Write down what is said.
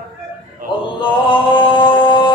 الله.